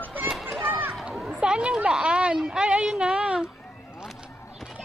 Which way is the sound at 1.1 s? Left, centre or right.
Centre.